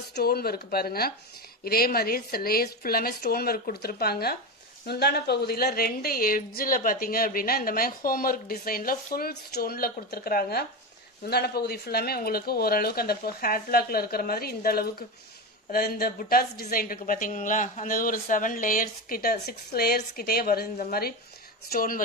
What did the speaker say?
Stone work பாருங்க. இதே மாதிரி லேஸ் ஃபுல்லாமே ஸ்டோன் ஒர்க் கொடுத்துருப்பாங்க. முந்தான பகுதியில் ரெண்டு எட்ஜில் பார்த்தீங்க அப்படின்னா இந்த மாதிரி ஹோம் ஒர்க் டிசைனில் ஃபுல் ஸ்டோனில் கொடுத்துருக்குறாங்க. முந்தான பகுதி ஃபுல்லாமே உங்களுக்கு ஓரளவுக்கு அந்த ஹேட்லாக்ல இருக்கிற மாதிரி இந்த அளவுக்கு, அதாவது இந்த புட்டாஸ் டிசைன் இருக்கு பார்த்தீங்களா, அந்த ஒரு 7 லேயர்ஸ் கிட்ட 6 லேயர்ஸ் கிட்டே வரும் இந்த மாதிரி ஸ்டோன்.